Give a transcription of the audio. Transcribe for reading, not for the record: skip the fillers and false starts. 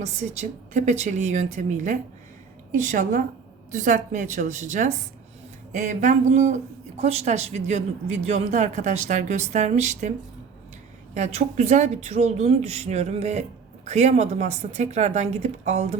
İçin tepe çeliği yöntemiyle inşallah düzeltmeye çalışacağız. Ben bunu Koçtaş videomda arkadaşlar göstermiştim. Yani çok güzel bir tür olduğunu düşünüyorum ve kıyamadım aslında, tekrardan gidip aldım.